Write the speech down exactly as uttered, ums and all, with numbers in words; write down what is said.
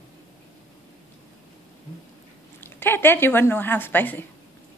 Taste that you want to know how spicy.